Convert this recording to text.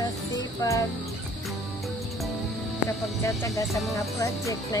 Sipag, sa pagtsatsaga sa mga project na.